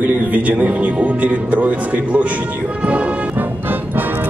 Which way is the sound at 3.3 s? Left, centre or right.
Right.